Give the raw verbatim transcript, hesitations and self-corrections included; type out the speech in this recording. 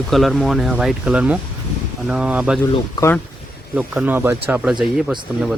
કલરમાં અને વ્હાઈટ કલરમાં. અને આ બાજુ લોખંડ, લોખંડનું આ બાજુ છે. આપણે જઈએ પછી તમને.